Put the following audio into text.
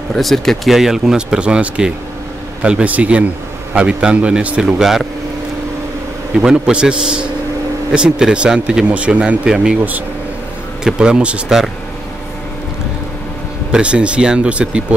Parece ser que aquí hay algunas personas que tal vez siguen habitando en este lugar. Y bueno, pues es interesante y emocionante, amigos, que podamos estar presenciando este tipo.